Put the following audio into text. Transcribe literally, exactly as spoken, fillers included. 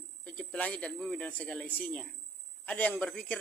Pencipta langit dan bumi dan segala isinya. Ada yang berpikir.